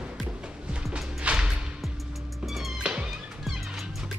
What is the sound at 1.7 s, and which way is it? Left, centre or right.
Music, centre.